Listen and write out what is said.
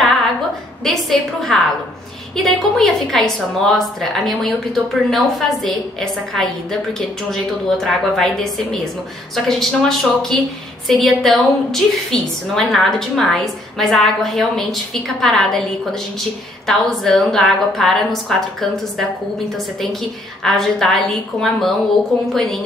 A água descer pro ralo. E daí, como ia ficar isso à mostra, a minha mãe optou por não fazer essa caída, porque de um jeito ou do outro a água vai descer mesmo. Só que a gente não achou que seria tão difícil, não é nada demais, mas a água realmente fica parada ali quando a gente tá usando, a água para nos quatro cantos da cuba, então você tem que ajudar ali com a mão ou com um paninho.